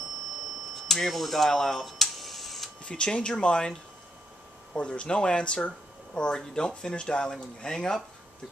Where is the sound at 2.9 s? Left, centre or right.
Left.